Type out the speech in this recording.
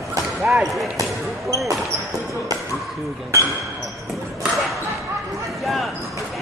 Guys, who's playing? These two against each other.